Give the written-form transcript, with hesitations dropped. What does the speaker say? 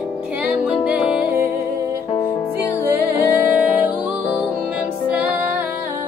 Kè mwen dezire ou menm sèl.